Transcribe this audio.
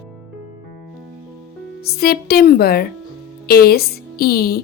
September, September।